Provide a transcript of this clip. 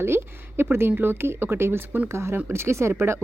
ఇప్పుడు దీంట్లోకి 1 table spoon కారం, రుచికి సరిపడా.